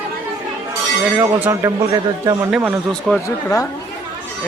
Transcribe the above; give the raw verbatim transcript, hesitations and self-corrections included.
వేణుగోపాల స్వామి టెంపుల్కి అయితే వచ్చామండి. మనం చూసుకోవచ్చు ఇక్కడ.